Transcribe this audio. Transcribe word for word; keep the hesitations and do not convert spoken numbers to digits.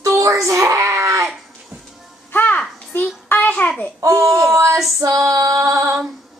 Thor's hat! Ha! See, I have it. Beat it. Awesome!